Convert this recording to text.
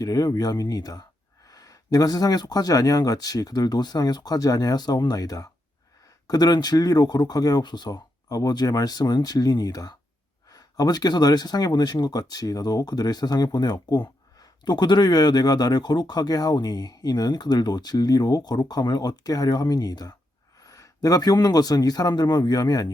위함이니이다. 내가 세상에 속하지 아니한 같이 그들도 세상에 속하지 아니하였사옵나이다. 그들은 진리로 거룩하게 하옵소서. 아버지의 말씀은 진리니이다. 아버지께서 나를 세상에 보내신 것 같이 나도 그들을 세상에 보내었고 또 그들을 위하여 내가 나를 거룩하게 하오니 이는 그들도 진리로 거룩함을 얻게 하려 함이니이다. 내가 비옵는 것은 이 사람들만 위함이 아니요.